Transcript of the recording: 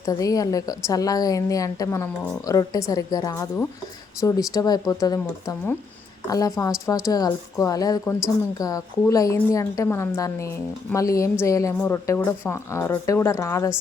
లేక చల్లగా అయింది అంటే మనము రొట్టె సరిగ్గా రాదు. సో డిస్టర్బ్ అయిపోతుంది మొత్తము. అలా ఫాస్ట్ ఫాస్ట్గా కలుపుకోవాలి. అది కొంచెం ఇంకా కూల్ అయ్యింది అంటే మనం దాన్ని మళ్ళీ ఏం చేయలేము. రొట్టె కూడా రాదు.